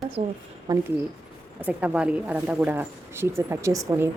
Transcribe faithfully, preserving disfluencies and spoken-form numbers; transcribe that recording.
So మనకి set అవ్వాలి, అదంతా కూడా షీట్స్ కట్ చేసుకొని.